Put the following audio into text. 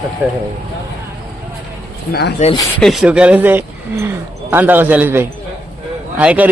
ના, શૈલેષભાઈ શું કરે છે? આમ તાકો શૈલેષભાઈ, હાય કરી.